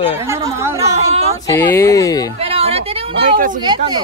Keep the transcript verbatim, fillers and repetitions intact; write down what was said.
Es normal. Sí. Pero ahora tienen un nuevo juguete.